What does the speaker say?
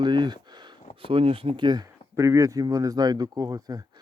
І соняшники, привіт їм, не знаю, до кого це.